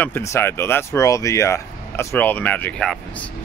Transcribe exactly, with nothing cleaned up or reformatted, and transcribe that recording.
Jump inside though. That's where all the uh, that's where all the magic happens.